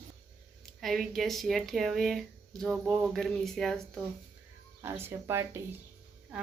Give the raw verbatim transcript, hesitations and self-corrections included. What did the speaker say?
આવી ગયા છીએ હેઠે હવે. જો બહુ ગરમી છે આજ તો. આ છે પાર્ટી.